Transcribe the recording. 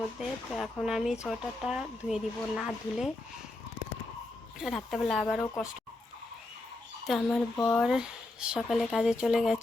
মধ্যে। তো এখন আমি সোয়েটারটা ধুয়ে দিব, না ধুলে রাত্রেবেলা আবারও কষ্ট। তো আমার বর সকালে কাজে চলে গেছে।